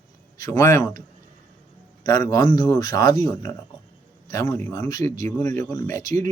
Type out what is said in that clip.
সময় মতো, তার গন্ধ স্বাদই অন্যরকম। তেমনই মানুষের জীবনে যখন ম্যাচিউরিটি।